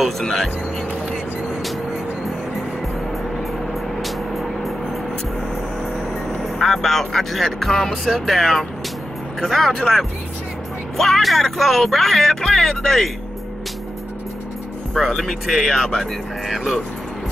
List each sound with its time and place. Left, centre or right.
0.2 s speech: centre
4.0 s vehicle: centre
6.6 s speech: centre
15.0 s speech: centre